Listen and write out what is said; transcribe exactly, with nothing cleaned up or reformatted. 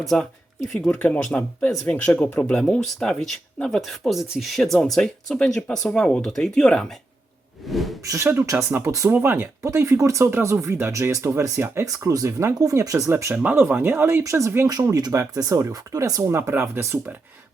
I figurkę można bez większego problemu ustawić nawet w pozycji siedzącej, co będzie pasowało do tej dioramy. Przyszedł czas na podsumowanie. Po tej figurce od razu widać, że jest to wersja ekskluzywna, głównie przez lepsze malowanie, ale i przez większą liczbę akcesoriów, które są naprawdę super.